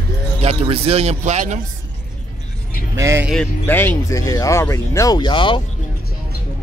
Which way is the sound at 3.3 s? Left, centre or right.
Centre.